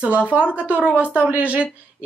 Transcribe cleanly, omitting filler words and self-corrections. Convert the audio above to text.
Целлофан, который у вас там лежит.